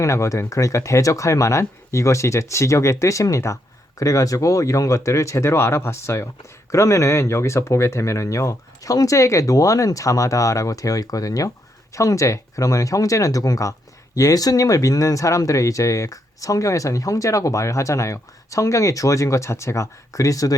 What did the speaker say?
나거든. 그러니까 대적할 만한, 이것이 이제 직역의 뜻입니다. 그래가지고 이런 것들을 제대로 알아봤어요. 그러면은 여기서 보게 되면은요, 형제에게 노하는 자마다라고 되어 있거든요. 형제, 그러면 형제는 누군가? 예수님을 믿는 사람들의 이제 성경에서는 형제라고 말을 하잖아요. 성경에 주어진 것 자체가 그리스도.